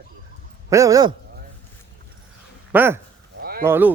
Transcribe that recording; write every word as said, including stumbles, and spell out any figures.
มาเร็วมาเร็ว มารอลูก.